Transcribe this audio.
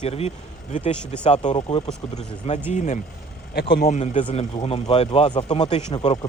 CR-V 2010 року випуску, друзі, з надійним економним дизельним двигуном 2.2, з автоматичною коробкою.